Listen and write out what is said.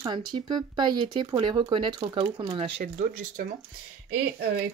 Un petit peu pailletés pour les reconnaître au cas où qu'on en achète d'autres justement. Et